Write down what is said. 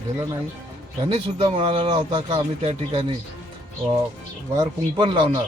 दिलेला नाही. त्यांनीसुद्धा म्हणालेला होता का आम्ही त्या ठिकाणी वायर कुंपण लावणार.